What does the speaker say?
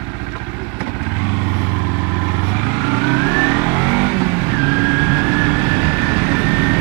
(no speech)